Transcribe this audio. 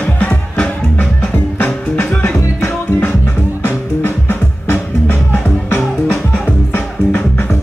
Zürich dreht die Runde.